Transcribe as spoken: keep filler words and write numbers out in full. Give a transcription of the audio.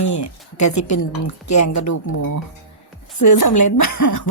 นี่ก็สิเป็นแกงกระดูกหมู ซื้อสำเร็จมา